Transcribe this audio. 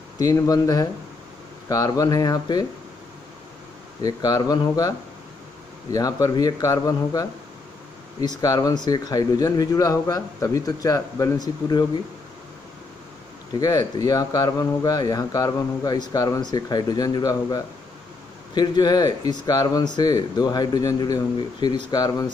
तीन बंध है, कार्बन है यहाँ पे, एक कार्बन होगा, यहाँ पर भी एक कार्बन होगा, इस कार्बन से एक हाइड्रोजन भी जुड़ा होगा, तभी तो चार वैलेंसी पूरी होगी। ठीक है, तो यहाँ कार्बन होगा, यहाँ कार्बन होगा, इस कार्बन से एक हाइड्रोजन जुड़ा होगा, फिर जो है इस कार्बन से दो हाइड्रोजन जुड़े होंगे, फिर इस कार्बन।